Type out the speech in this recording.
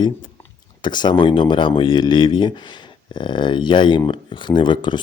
Так само і номера мої ліві. Я їх не використовую.